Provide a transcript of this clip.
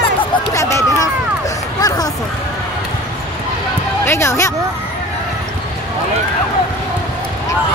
Look at that baby hustle. What a hustle. There you go. Help.